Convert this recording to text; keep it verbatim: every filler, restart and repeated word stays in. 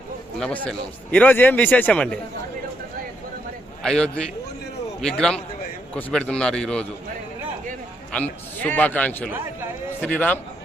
నమస్తే, నమస్తే. ఈరోజు ఏం విశేషం అండి? అయోధ్య విగ్రహం కుసబెడుతున్నారు ఈరోజు. అన్ శుభాకాంక్షలు. శ్రీరామ్.